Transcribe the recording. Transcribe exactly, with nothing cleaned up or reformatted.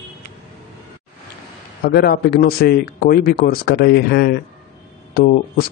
अगर आप इग्नू से कोई भी कोर्स कर रहे हैं तो उस।